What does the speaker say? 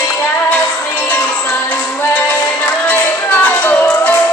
Ask me, son, when I grow.